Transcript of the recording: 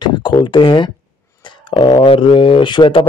खोलते हैं और श्वेता।